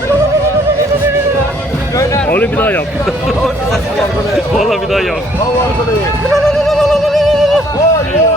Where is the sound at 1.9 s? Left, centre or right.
Left.